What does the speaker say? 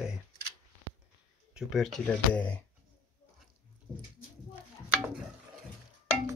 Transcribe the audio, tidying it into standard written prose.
Ciupercile de